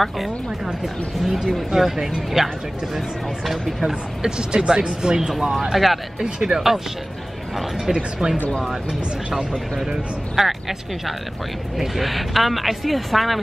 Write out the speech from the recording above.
Oh my god, Vicky, can you do your thing magic to this also? Because it's just two buttons. It explains a lot. I got it. You know. Oh shit. Hold on. It explains a lot when you see childhood photos. All right, I screenshotted it for you. Thank you. I see a sign. I'm